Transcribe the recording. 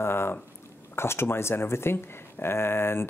customize and everything. And